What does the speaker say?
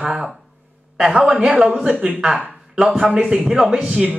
ภาพ แต่ถ้าวันนี้เรารู้สึกอึดอัด เราทำในสิ่งที่เราไม่ชิน